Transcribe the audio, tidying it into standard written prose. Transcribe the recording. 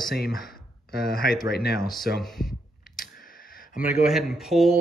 Same height right now. So I'm gonna go ahead and pull.